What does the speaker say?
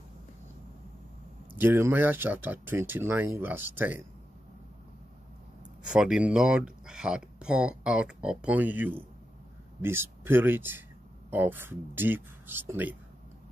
Jeremiah chapter 29 verse 10. For the Lord hath poured out upon you the spirit of deep sleep.